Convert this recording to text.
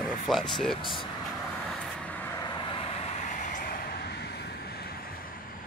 A flat six.